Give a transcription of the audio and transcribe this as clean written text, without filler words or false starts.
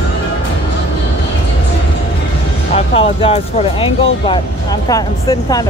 I apologize for the angle, but I'm sitting kind